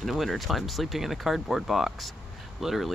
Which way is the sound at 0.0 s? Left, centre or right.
Centre.